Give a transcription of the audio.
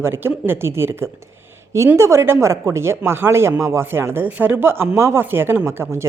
வரைக்கும் இந்த திதி இருக்குது. இந்த வருடம் வரக்கூடிய மகாலய அமாவாசையானது சர்வ அமாவாசையாக நமக்கு அமைஞ்சிருக்கும்.